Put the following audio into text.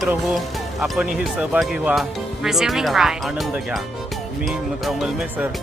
हो, आपणही सहभागी व्हा, निरोगी राहा, आनंद घ्या. मी हिम्मतराव मलमे सर.